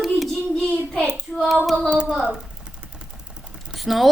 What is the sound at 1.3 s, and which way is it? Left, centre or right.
Speech, centre.